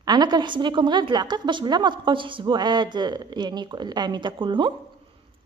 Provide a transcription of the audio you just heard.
أنا كنحسب لكم غير العقيق باش بلا ما تبقاو تحسبوا عاد يعني الأعمدة كلهم.